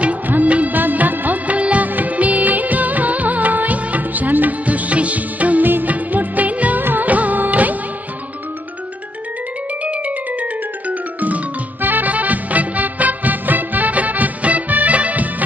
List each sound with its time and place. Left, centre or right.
0.3 s music of bollywood: right
2.0 s music: right
5.7 s music: right
6.8 s music of bollywood: right
7.1 s music: right
10.9 s music: right